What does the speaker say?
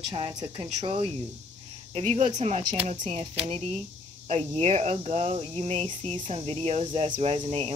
Trying to control you. If you go to my channel, T Infinity, a year ago, you may see some videos that's resonating.